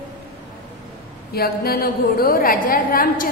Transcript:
યજ્ઞનો ઘોડો રાજા રામચંદ્ર.